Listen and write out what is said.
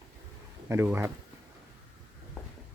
มาดูครับ